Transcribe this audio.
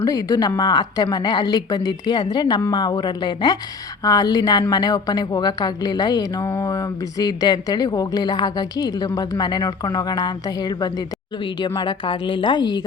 ಇದು ನಮ್ಮ ಅತ್ತೆ ಮನೆ, ಅಲ್ಲಿಗೆ ಬಂದಿದ್ವಿ. ಅಂದರೆ ನಮ್ಮ ಊರಲ್ಲೇ. ಅಲ್ಲಿ ನಾನು ಮನೆ ಓಪನಿಗೆ ಹೋಗೋಕ್ಕಾಗಲಿಲ್ಲ, ಏನೋ ಬ್ಯುಸಿ ಇದ್ದೆ ಅಂತೇಳಿ ಹೋಗಲಿಲ್ಲ. ಹಾಗಾಗಿ ಇಲ್ಲಿ ಬಂದು ಮನೆ ನೋಡ್ಕೊಂಡು ಹೋಗೋಣ ಅಂತ ಹೇಳಿ ಬಂದಿದ್ದೆ. ವೀಡಿಯೋ ಮಾಡೋಕ್ಕಾಗಲಿಲ್ಲ. ಈಗ.